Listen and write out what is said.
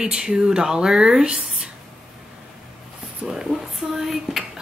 $32. That's what it looks like.